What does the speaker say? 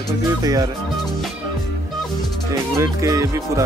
के लिए तैयार है। एक बुलेट के ये भी पूरा।